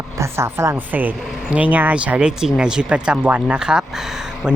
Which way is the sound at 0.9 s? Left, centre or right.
Right.